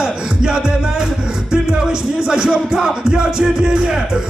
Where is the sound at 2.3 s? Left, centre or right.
Centre.